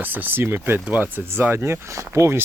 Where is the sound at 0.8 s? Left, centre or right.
Right.